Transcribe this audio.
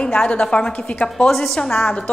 Calendário da forma que fica posicionado.